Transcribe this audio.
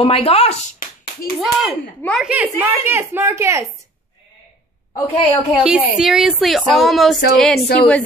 Oh my gosh! He's in! Marcus, Marcus, Marcus! Okay. He's seriously almost in. He was